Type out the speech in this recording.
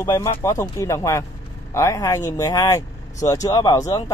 Baymark có thông tin đàng hoàng. Đấy, 2012, sửa chữa bảo dưỡng.